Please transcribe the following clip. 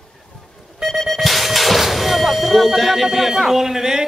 Och där är B-finalen iväg.